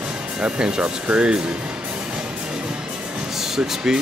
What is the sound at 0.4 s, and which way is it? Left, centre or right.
Speech, right.